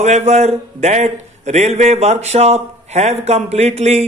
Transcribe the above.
However, that railway workshop have completely.